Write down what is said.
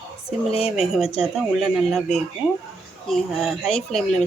சிம்லேயே வேக வச்சா தான் உள்ளே நல்லா வேகும். நீங்கள் ஹை ஃப்ளேமில்.